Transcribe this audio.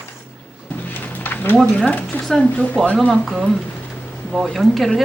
농업이나 축산 쪽과 얼마만큼 뭐 연계를.